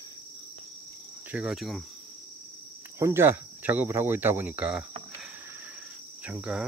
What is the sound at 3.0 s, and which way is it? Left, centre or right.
Speech, centre.